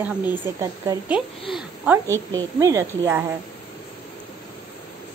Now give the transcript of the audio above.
हमने इसे कट करके और एक प्लेट में रख लिया है।